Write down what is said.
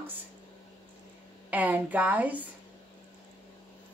And guys,